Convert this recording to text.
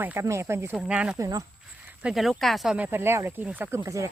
อยกับแม่เพิ่นอยู่ทุ่งนาเนาะเพิ่นเนาะเพิ่นก็ลูกกาซอยแม่เพิ่นแล้วแล้วกินนี่เซากึมก็สิได้